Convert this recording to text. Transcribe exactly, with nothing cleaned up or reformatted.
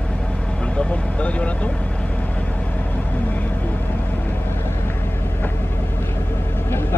¿Pero está, está llorando?